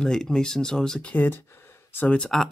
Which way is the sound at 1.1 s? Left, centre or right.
Centre.